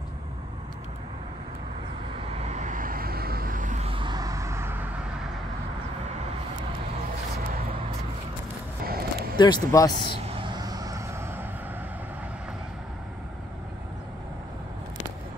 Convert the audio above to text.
There's the bus.